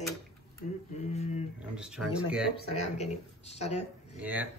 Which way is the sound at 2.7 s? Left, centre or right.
Centre.